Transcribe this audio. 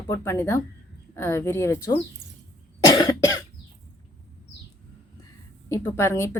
Support பண்ணி தான் விரிய வச்சோம். இப்போ பாருங்கள், இப்போ.